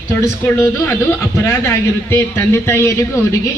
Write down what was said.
ತೊಡಸ್ಕೊಳ್ಳೋದು ಅದು ಅಪರಾಧ ಆಗಿರುತ್ತೆ. ತಂದೆ ತಾಯಿಯರಿಗೂ ಅವರಿಗೆ.